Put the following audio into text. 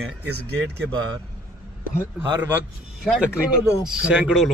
इस गेट के बाहर हर वक्त तकरीबन सैकड़ों लोग।